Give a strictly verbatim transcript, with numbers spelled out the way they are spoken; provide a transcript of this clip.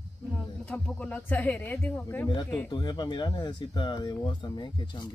No, tampoco no exageré, dijo. Porque mira, tu, tu jefa, mira, necesita de vos también que chambe.